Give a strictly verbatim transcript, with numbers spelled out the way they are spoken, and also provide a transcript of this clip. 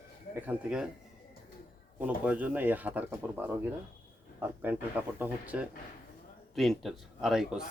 এখান থেকে কোনো প্রয়োজন নেই। এই হাতার কাপড় বারো গিরা, আর প্যান্টের কাপড়টা হচ্ছে প্রিন্টের আড়াই গজ।